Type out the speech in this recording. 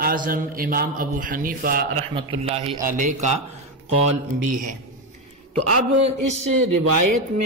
आज़म इमाम अबू हनीफ़ा रहमतुल्लाहि अलैह का कौल भी है। तो अब इस रिवायत में।